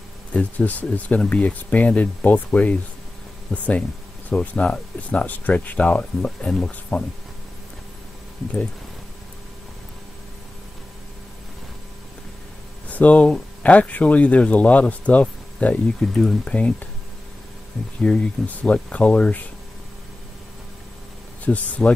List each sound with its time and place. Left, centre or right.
0.3 s speech: left
12.8 s speech: left
16.0 s speech: centre
18.0 s speech: centre
21.5 s speech: centre